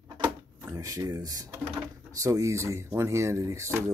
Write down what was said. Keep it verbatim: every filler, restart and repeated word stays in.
There she is. So easy. One-handed, you can still do